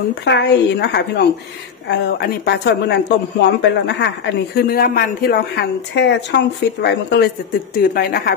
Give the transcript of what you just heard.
นไพรนะคะพี่น้อง อันนี้ปลาช่อนมื้อนั้นต้มหัวมันไปแล้วนะคะ อันนี้คือเนื้อมันที่เราหั่นแช่ช่องฟิตไว้มันก็เลยจะจืดๆหน่อยนะคะ